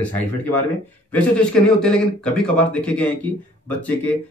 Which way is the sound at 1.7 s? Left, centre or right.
Centre.